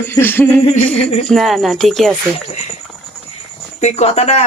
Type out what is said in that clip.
না না, ঠিকই আছে। তুই কথাটা।